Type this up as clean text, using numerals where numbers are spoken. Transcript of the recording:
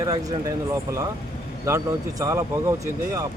Accident అయింది లోపల, దాంట్లో నుంచి చాలా పొగ వచ్చింది. ఆ